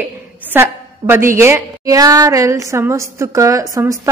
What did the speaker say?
ಬದಿಗೆ ಕೆಆರ್ಎಲ್. ಸಂಸ್ಥಾಪಕ.